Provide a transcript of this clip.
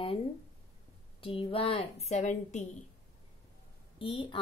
N T Y 70. E.